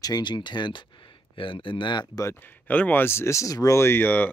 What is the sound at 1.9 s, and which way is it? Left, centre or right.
Speech, left.